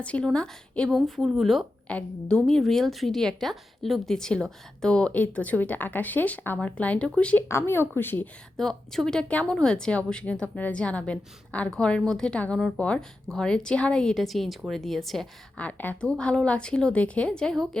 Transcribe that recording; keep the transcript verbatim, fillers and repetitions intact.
ছিল না এবং ফুলগুলো একদমই real three D একটা লুক দিচ্ছিল। তো এই তো ছবিটা আঁকা শেষ, আমার ক্লায়েন্টও খুশি, আমিও খুশি। তো ছবিটা কেমন হয়েছে অবশ্যই কিন্তু আপনারা জানাবেন। আর ঘরের মধ্যে টাঙানোর পর ঘরের চেহারাই এটা চেঞ্জ করে দিয়েছে, আর এত ভালো লাগছিল দেখে। যাই হোক।